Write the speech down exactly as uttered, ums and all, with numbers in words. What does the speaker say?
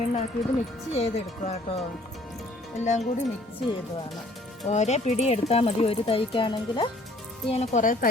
ഉണ്ടാക്കി ഇത് മിക്സ് ചെയ്തെടുക്കുക കേട്ടോ. എല്ലാം കൂടി മിക്സ് ചെയ്തതാണ്. ഓരോ പിടി എടുത്താൽ മതി ഒരു തൈക്കാണെങ്കിൽ. ഇങ്ങനെ കുറേ തൈ.